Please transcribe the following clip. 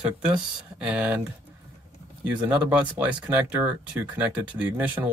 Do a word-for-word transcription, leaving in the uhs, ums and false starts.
Took this and used another butt splice connector to connect it to the ignition.